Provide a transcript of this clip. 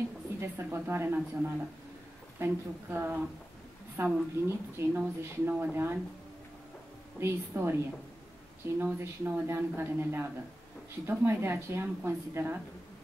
Zi de sărbătoare națională, pentru că s-au împlinit cei 99 de ani de istorie, cei 99 de ani care ne leagă. Și tocmai de aceea am considerat